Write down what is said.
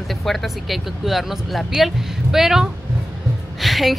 Fuerte, así que hay que cuidarnos la piel, pero en